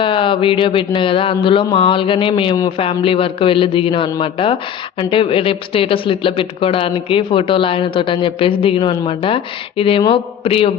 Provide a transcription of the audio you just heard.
Video పెట్టినా కదా, అందులో మామూలుగానే మేము ఫ్యామిలీ వరకు వెళ్ళి దిగినాం అనమాట. అంటే రేపు స్టేటస్లు ఇట్లా పెట్టుకోవడానికి ఫోటోలు ఆయనతో అని చెప్పేసి దిగినాం అనమాట. ఇదేమో ప్రీ.